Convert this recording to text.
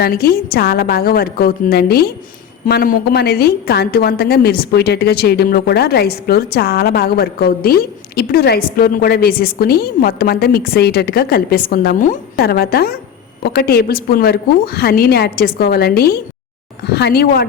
దానికి చాలా బాగా వర్క్ అవుతుందండి. మన ముఖం అనేది కాంతివంతంగా మెరిసిపోయేటట్టుగా చేయడంలో కూడా రైస్ ఫ్లోర్ చాలా బాగా వర్క్ అవుద్ది. ఇప్పుడు రైస్ ఫ్లోర్ను కూడా వేసేసుకుని మొత్తం అంతా మిక్స్ అయ్యేటట్టుగా కలిపేసుకుందాము. తర్వాత 1 టేబుల్ స్పూన్ వరకు హనీని యాడ్ చేసుకోవాలండి. హనీ.